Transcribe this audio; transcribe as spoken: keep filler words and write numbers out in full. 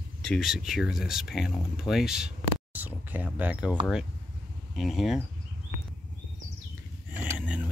to secure this panel in place. This little cap back over it in here. And then